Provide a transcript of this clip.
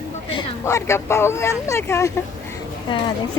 ฮอดกระเป๋าเงินนะคะ ค่ะจัง